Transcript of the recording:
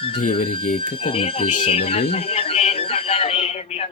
ದೇವರಿಗೆ ಕೃತಜ್ಞತೆ ಸಲ್ಲಲಿ.